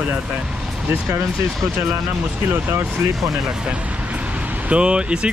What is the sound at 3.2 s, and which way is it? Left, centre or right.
Speech, centre.